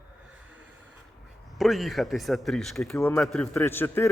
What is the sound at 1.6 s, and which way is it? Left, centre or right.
A man's voice, centre.